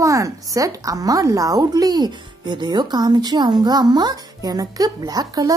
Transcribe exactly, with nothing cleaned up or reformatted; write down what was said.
One, said Amma loudly. எதையோ காமிச்சு அவங்க அம்மா எனக்கு பிளாக் கலர்.